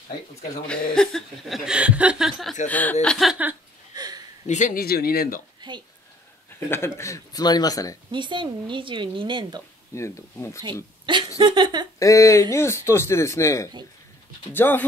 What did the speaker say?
はい、お疲れ様です。お疲れ様です。2022年度。はい。詰まりましたね。 2022年度。 2年度。もう普通。はい。ニュースとしてですね、はい。 JAF